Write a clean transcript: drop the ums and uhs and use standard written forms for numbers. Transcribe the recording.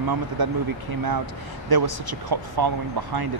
The moment that that movie came out, there was such a cult following behind it.